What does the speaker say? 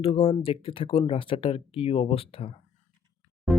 বন্ধুগণ, দেখতে থাকুন রাস্তাটার কি অবস্থা।